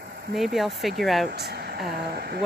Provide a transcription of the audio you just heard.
Maybe I'll figure out what